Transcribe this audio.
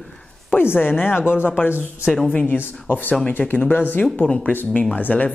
Pois é, né? Agora os aparelhos serão vendidos oficialmente aqui no Brasil por um preço bem mais elevado.